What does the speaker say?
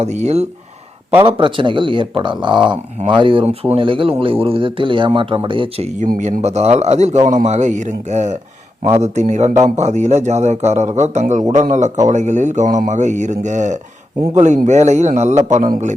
பாதியில் பல பிரச்சனைகள் ஏற்படலாம். மாறிவரும் சூழ்நிலைகள் உங்களை ஒரு விதத்தில் ஏமாற்றமடைய செய்யும் என்பதால் அதில் கவனமாக இருங்க. மாதத்தின் இரண்டாம் பாதியில் ஜாதகக்காரர்கள் தங்கள் உடல்நல கவலைகளில் கவனமாக இருங்க. உங்களின் வேலையில் நல்ல பலன்களை